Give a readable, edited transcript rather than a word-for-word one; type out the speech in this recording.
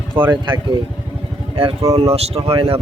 পরে থাকে, এরপর নষ্ট হয় না।